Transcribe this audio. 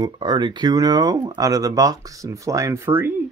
Articuno out of the box and flying free.